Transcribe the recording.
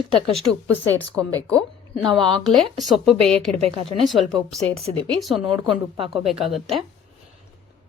ತಕ್ಕಷ್ಟು ಉಪ್ಪು ಸೇರಿಸ್ಕೊಬೇಕು. ನಾವು ಆಗಲೇ ಸೊಪ್ಪು ಬೇಯಕ್ಕಿಡಬೇಕಾದ್ರೆ ಸ್ವಲ್ಪ ಉಪ್ಪು ಸೇರಿಸಿದ್ದೀವಿ. ಸೊ ನೋಡ್ಕೊಂಡು ಉಪ್ಪು ಹಾಕೋಬೇಕಾಗುತ್ತೆ.